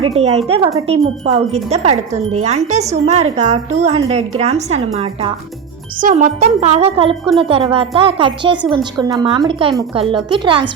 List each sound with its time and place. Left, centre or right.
0.0 s speech: right